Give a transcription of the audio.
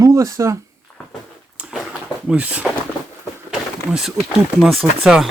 Ось отут у нас оця.